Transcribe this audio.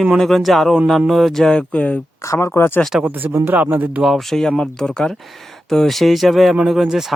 মনে করেন যে আরও অন্যান্য যে খামার করার চেষ্টা করতেছি বন্ধুরা, আপনাদের দোয়া অবশ্যই আমার দরকার। তো সেই হিসাবে মনে করেন যে।